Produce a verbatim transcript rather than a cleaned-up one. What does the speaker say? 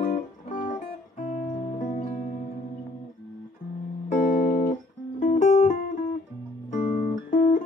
(no speech)